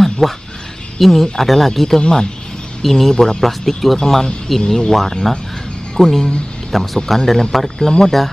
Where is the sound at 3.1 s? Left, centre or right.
Centre.